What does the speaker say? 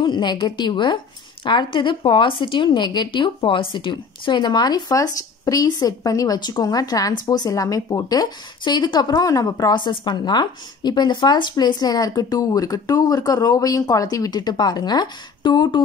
Negative, அடுத்தது positive, negative, positive. So இந்த மாதிரி first pre set பண்ணி வச்சுக்கோங்க, டிரான்ஸ்போஸ் எல்லாமே போட்டு. ஸோ இதுக்கப்புறம் நம்ம ப்ராசஸ் பண்ணலாம். இப்போ இந்த ஃபர்ஸ்ட் பிளேஸில் என்ன இருக்குது? 2 இருக்குது. 2 இருக்க ரோவையும் காலத்தையும் விட்டுட்டு பாருங்கள். 2 2.